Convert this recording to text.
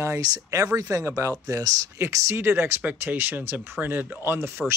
Nice. Everything about this exceeded expectations and printed on the first